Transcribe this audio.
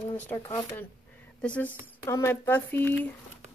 I'm gonna start coughing. This is on my Buffy.